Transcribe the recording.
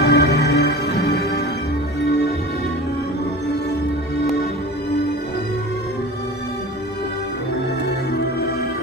(no speech)